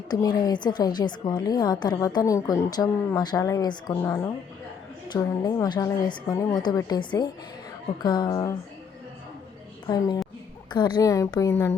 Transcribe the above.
కొత్తిమీర వేసి ఫ్రై చేసుకోవాలి. ఆ తర్వాత నేను కొంచెం మసాలా వేసుకున్నాను. చూడండి, మసాలా వేసుకొని మూత పెట్టేసి ఒక 5 మినిట్స్ కర్రీ అయిపోయిందండి.